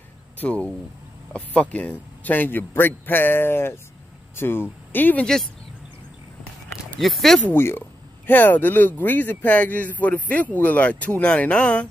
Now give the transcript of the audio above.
to a fucking change your brake pads, to even just your fifth wheel. Hell, the little greasy packages for the fifth wheel are $2.99.